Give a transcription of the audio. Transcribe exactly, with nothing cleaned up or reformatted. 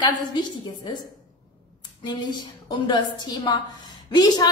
Ganz was Wichtiges ist, nämlich um das Thema, wie schaut